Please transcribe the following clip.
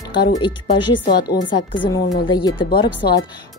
Qutqaruv ekipaji soat 18:00 da yetib borib, soat